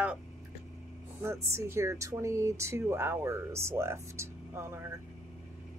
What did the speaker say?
Let's see here, 22 hours left on our